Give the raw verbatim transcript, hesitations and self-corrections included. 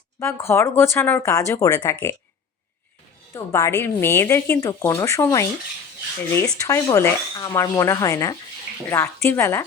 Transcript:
বা ঘর গোছানোর কাজও করে থাকে। তো বাড়ির মেয়েদের কিন্তু কোনো সময়ই রেস্ট হয় বলে আমার মনে হয় না। রাত্রিবেলা।